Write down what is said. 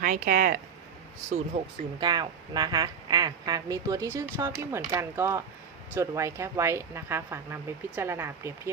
ให้แค่ 0609 นะคะอ่ะหากมีตัวที่ชื่นชอบที่เหมือนกันก็จดไว้แคปไว้นะคะ ฝากนำไปพิจารณาเปรียบเทียบ